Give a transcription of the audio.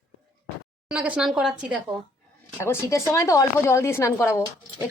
আপনাকে স্নান করাচ্ছি দেখো, এখন শীতের সময় তো অল্প জল দিয়ে স্নান করাবো।